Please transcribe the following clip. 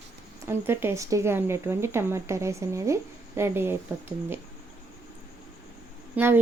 ఎంతో టేస్టీగా ఉండేటువంటి టమాటా రైస్ అనేది రెడీ అయిపోతుంది. నా.